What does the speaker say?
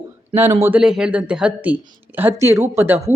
ನಾನು ಮೊದಲೇ ಹೇಳಿದಂತೆ ಹತ್ತಿಯ ರೂಪದ ಹೂ.